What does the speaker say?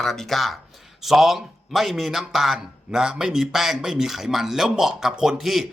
ราบิก้า 2 ไม่มีน้ำตาลนะไม่มีแป้งไม่มีไขมัน แล้วเหมาะกับคนที่